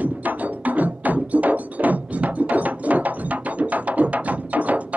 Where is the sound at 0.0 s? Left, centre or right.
Right.